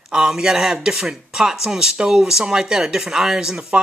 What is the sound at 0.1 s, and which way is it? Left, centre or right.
Speech, centre.